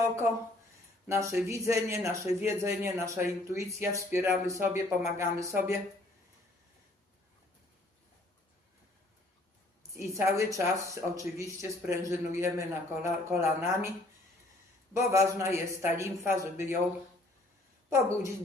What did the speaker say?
Oko, nasze widzenie, nasze wiedzenie, nasza intuicja, wspieramy sobie, pomagamy sobie. I cały czas oczywiście sprężynujemy kolanami, bo ważna jest ta limfa, żeby ją pobudzić.